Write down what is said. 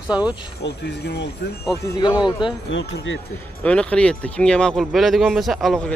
93 626 626 1047. 1047. Kimga ma'qul bo'ladigan bo'lsa, aloqaga.